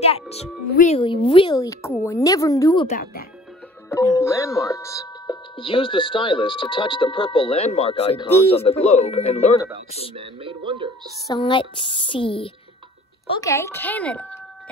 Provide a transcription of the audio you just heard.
That's really, really cool. I never knew about that. Landmarks. Use the stylus to touch the purple landmark icons on the globe and learn about some man-made wonders. So let's see. Okay, Canada.